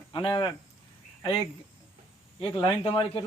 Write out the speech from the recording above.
અને એક લાઈન તમારી કેટલા?